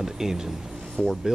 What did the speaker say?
Engine. Ford built.